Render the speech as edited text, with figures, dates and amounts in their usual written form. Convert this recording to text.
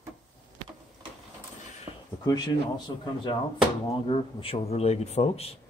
The cushion also comes out for longer or shorter-legged folks.